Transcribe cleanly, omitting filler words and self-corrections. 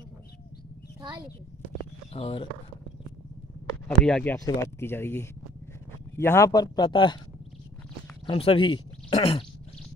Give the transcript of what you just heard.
और अभी आगे आपसे बात की जाएगी। यहाँ पर प्रातः हम सभी।